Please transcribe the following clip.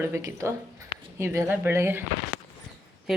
ತೊಳಿಬೇಕಿತ್ತು. ಇವೆಲ್ಲ ಬೆಳಗ್ಗೆ.